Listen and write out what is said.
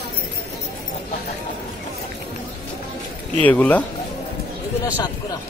কি এগুলা? এগুলা সাতকরা।